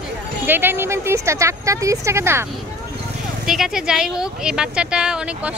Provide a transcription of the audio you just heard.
যেটাই নেবেন 30টা, চারটা 30 টাকা দাম। ঠিক আছে, যাই হোক, এই বাচ্চাটা অনেক কষ্ট।